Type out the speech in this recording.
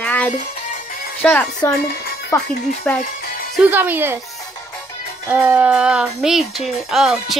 Mad. Shut up, son. Fucking douchebag. So who got me this? Me, Jimmy. Oh,